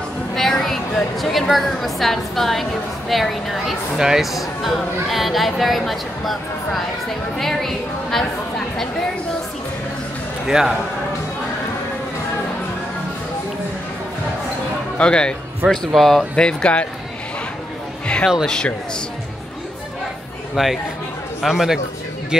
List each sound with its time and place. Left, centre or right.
0.4 s a woman's voice: centre
10.4 s a man's voice: centre
15.0 s a woman's voice: centre
15.9 s speech: centre
16.3 s a woman's voice: centre
18.0 s speech: centre
20.5 s speech: centre